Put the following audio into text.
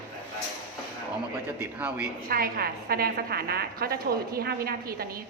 อ๋อ มันก็จะติด 5 วิ ใช่ค่ะ แสดงสถานะเขาจะโชว์อยู่ที่ 5 วินาทีตอนนี้